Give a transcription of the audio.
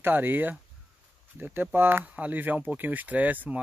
Areia. Deu até para aliviar um pouquinho o estresse, mas.